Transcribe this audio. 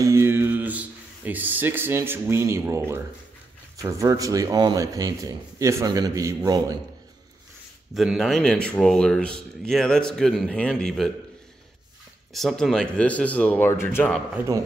I use a 6-inch weenie roller for virtually all my painting, if I'm going to be rolling. The 9-inch rollers, yeah, that's good and handy, but something like this, this is a larger job. I don't